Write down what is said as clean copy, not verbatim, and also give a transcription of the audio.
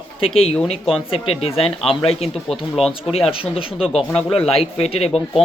থেকে unique কনসেপ্টের design আমরাই কিন্তু প্রথম লঞ্চ করি। আর সুন্দর সুন্দর গহনাগুলো লাইট ওয়েটের এবং কম।